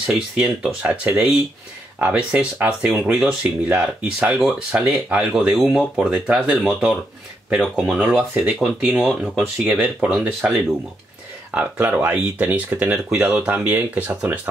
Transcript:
600 HDI a veces hace un ruido similar y sale algo de humo por detrás del motor, pero como no lo hace de continuo no consigue ver por dónde sale el humo. Ah, claro, ahí tenéis que tener cuidado también que esa zona está